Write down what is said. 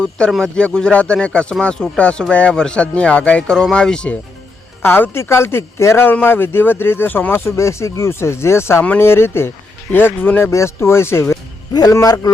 ઉત્તર મધ્ય ગુજરાત અને કચ્છમાં છૂટાછવાયા વરસાદની આગાહી કરવામાં આવી છે. આવતીકાલથી કેરળમાં વિધિવત રીતે ચોમાસું બેસી ગયું છે, જે સામાન્ય રીતે 1 જૂને બેસતું હોય છે. વેલમાર્ક.